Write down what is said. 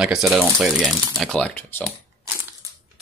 Like I said, I don't play the game. I collect, so.